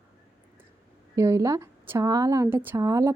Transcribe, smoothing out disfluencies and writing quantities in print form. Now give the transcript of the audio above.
ఇలా చాలా అంటే చాలా.